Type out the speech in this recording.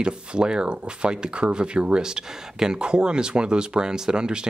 To flare or fight the curve of your wrist. Again, Corum is one of those brands that understands.